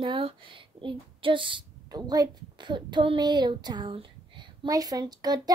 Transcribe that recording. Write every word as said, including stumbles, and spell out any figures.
Now, we just wipe Tomato Town. My friends got down.